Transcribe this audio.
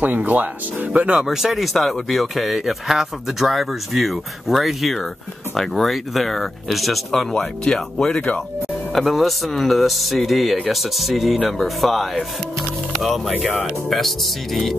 Clean glass. But no, Mercedes thought it would be okay if half of the driver's view right here, like right there, is just unwiped. Yeah, way to go. I've been listening to this CD. I guess it's CD number 5. Oh my god, best CD